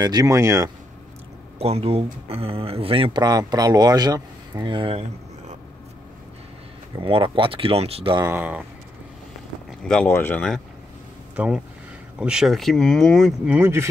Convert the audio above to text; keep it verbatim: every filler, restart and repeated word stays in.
De manhã, quando uh, eu venho para a loja, é, eu moro a quatro quilômetros da, da loja, né? Então, quando chega aqui, muito, muito difícil.